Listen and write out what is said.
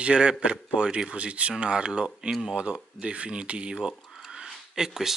Per poi riposizionarlo in modo definitivo. E questo.